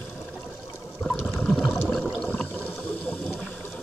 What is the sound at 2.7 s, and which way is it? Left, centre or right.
Water, centre.